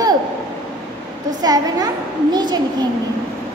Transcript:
तो 7 हम नीचे लिखेंगे।